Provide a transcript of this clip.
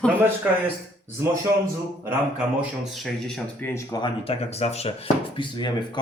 Rameczka jest z mosiądzu, ramka mosiądz 65, kochani, tak jak zawsze wpisujemy w